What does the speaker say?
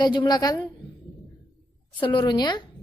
Kita jumlahkan seluruhnya.